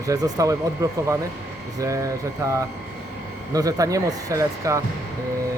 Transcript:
Że zostałem odblokowany, że ta niemoc strzelecka.